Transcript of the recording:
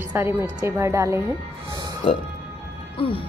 सारी मिर्ची भर डाले हैं।